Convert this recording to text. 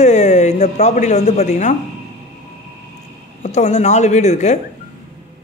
இந்த ப்ராப்பர்ட்டியில் வந்து பார்த்திங்கன்னா மொத்தம் வந்து 4 வீடு இருக்குது.